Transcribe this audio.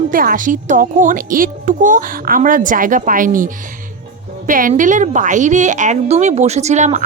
আসি তখন একটুকু আমরা জায়গা পাইনি, প্যান্ডেলের বাইরে একদমই বসেছিলাম।